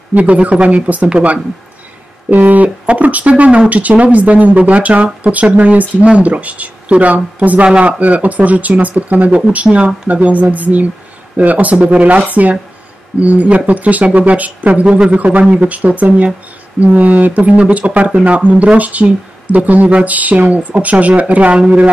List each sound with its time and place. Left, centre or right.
0.1 s speech: right
2.2 s speech: right
8.0 s speech: right